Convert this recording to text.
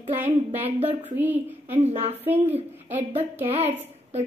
Climbed back the tree and laughing at the cats. The